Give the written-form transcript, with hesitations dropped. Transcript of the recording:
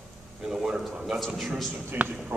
in the wintertime. That's a true strategic